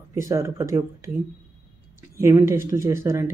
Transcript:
పంపిస్తారు ప్రతి ఒక్కటి. ఏమేమి టెస్టులు చేస్తారంటే.